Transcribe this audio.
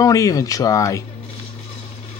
Don't even try.